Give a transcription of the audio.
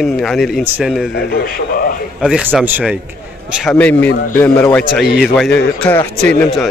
Yeɛni linsan ad ixzar mec ɣa yegg. Cḥal mayemmi bnadem mara wa yetɛeyyed, qa ḥetta